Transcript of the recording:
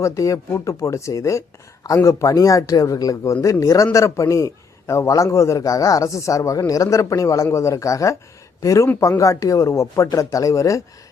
பூட்டு போடு செய்து அங்கு பணியாற்றியவர்களுக்கு வந்து நிரந்தர பணி வழங்குவதற்காக, அரசு சார்பாக நிரந்தர பணி வழங்குவதற்காக பெரும் பங்காற்றிய ஒரு ஒப்பற்ற தலைவர்.